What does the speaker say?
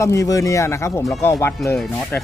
มีเวอร์เนียนะครับผมแล้วก็วัดเลยเนาะแต่